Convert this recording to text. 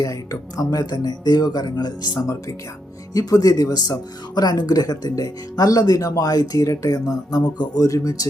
ആയിട്ടും നമ്മെ തന്നെ ദൈവകരങ്ങളിൽ സമർപ്പിക്കാം. ഈ പുതിയ ദിവസം ഒരനുഗ്രഹത്തിന്റെ നല്ല ദിനമായി തീരട്ടെ എന്ന് നമുക്ക് ഒരുമിച്ച്.